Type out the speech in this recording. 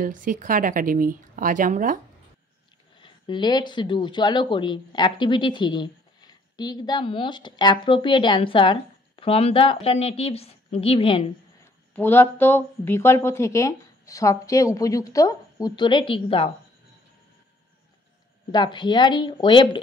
শিক্ষার একাডেমি। আজ আমরা Let's do, চলো করি, Activity 3. Tick the most appropriate answer from the alternatives given. প্রদত্ত বিকল্প থেকে সবচেয়ে উপযুক্ত উত্তরে টিক দাও। The fairy waved.